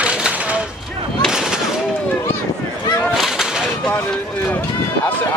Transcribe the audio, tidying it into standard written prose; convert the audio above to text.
About it is, I said.